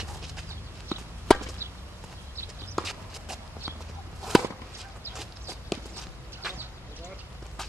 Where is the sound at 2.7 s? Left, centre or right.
Centre.